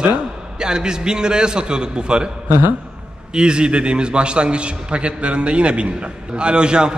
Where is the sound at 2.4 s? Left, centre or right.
Right.